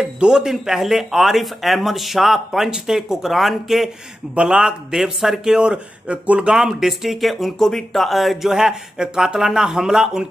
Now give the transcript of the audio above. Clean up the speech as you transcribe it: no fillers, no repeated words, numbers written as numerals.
2 दिन पहले आरिफ अहमद शाह पंच थे कुकरान के, ब्लाक देवसर के और कुलगाम डिस्ट्रिक्ट के, उनको भी जो है कातलाना हमला।